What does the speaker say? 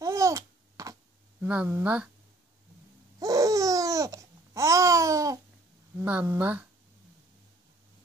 Mamma. Mamma.